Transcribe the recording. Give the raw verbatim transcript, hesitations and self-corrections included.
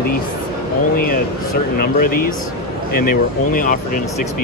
Released only a certain number of these, and they were only offered in a six-speed.